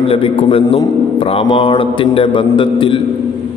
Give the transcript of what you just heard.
ലഭിക്കുമെന്നും പ്രാമാണത്തിന്റെ ബന്ധത്തിൽ.